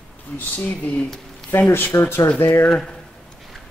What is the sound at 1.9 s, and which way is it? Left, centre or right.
Speech, left.